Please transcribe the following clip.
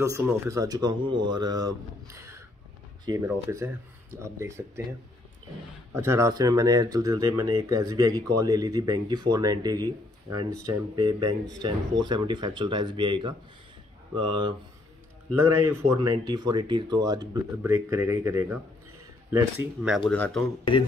दोस्तों मैं ऑफिस आ चुका हूँ और ये मेरा ऑफिस है, आप देख सकते हैं। अच्छा, रास्ते में मैंने चलते चलते मैंने एक SBI की कॉल ले ली थी बैंक की 490 की, एंड इस टाइम पे बैंक इस टाइम 475 चल रहा है SBI का। लग रहा है ये 490 480 तो आज ब्रेक करेगा ही करेगा। Let's see, मैं आपको दिखाता हूँ। मेरे।